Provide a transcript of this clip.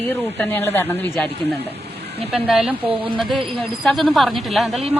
ഈ റൂട്ട് തന്നെ ഞങ്ങൾ വരണമെന്ന് വിചാരിക്കുന്നുണ്ട്. ഇനിയിപ്പോൾ എന്തായാലും പോകുന്നത് ഡിസ്ചാർജ് ഒന്നും പറഞ്ഞിട്ടില്ല. എന്തായാലും ഈ